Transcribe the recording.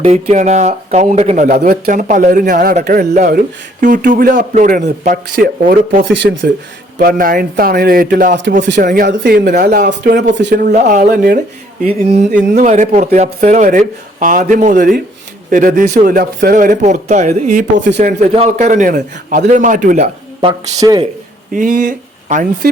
Update ചെയ്യണ കൗണ്ടൊക്കെ ഉണ്ടാവില്ല, അത് വെച്ചാണ് പലരും, ഞാനടക്കം എല്ലാവരും യൂട്യൂബിൽ അപ്ലോഡ് ചെയ്യണത്. പക്ഷേ ഓരോ പൊസിഷൻസ്, ഇപ്പോൾ 9th ആണെങ്കിൽ ഏറ്റവും ലാസ്റ്റ് പൊസിഷൻ ആണെങ്കിൽ അത് സെയിം തന്നെ. ആ ലാസ്റ്റ് വരെ പൊസിഷനുള്ള ആൾ തന്നെയാണ് ഈ ഇന്ന് വരെ പുറത്ത്, അപ്സര വരെ ആദ്യം മുതൽ രതീഷ് മുതൽ അപ്സര വരെ പുറത്തായത് ഈ പൊസിഷൻ അനുസരിച്ച് ആൾക്കാർ തന്നെയാണ്, അതിലൊരു മാറ്റമില്ല. പക്ഷേ ഈ അൻസി